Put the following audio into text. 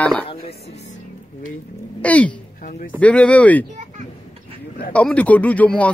Ghana. Ei, bebrebe wei. Ɔmo de kodu dwom hɔ.